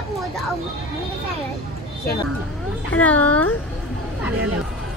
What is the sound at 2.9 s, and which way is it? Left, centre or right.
Speech, centre.